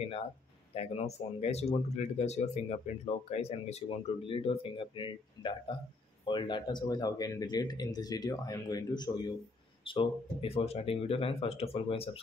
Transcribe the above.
In our Tecno phone, guys, you want to delete guys your fingerprint lock guys, and guys you want to delete your fingerprint data, all data. So guys, how can you delete? In this video I am going to show you. So before starting video friends, first of all go and subscribe.